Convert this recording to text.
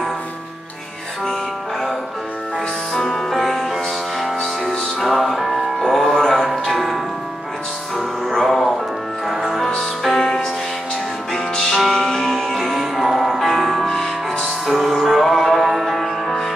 Leave me out with the weights. This is not what I do. It's the wrong kind of space to be cheating on you. It's the wrong.